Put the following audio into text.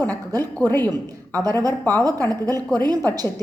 கணக்குகள் குறையும். அவரவர் பாவ கணக்குகள் குறையும் பட்சத்தில்.